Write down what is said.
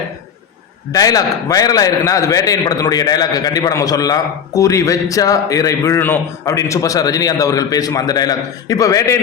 Dialogue வைரலாக இருக்குன்னா அது வேட்டையன் படத்தினுடைய டைலாக் கண்டிப்பாக நம்ம சொல்லலாம். கூறி வச்சா இறை விழணும் அப்படின்னு சூப்பர் ஸ்டார் ரஜினிகாந்த் அவர்கள் பேசும் அந்த டைலாக். இப்போ வேட்டையன்.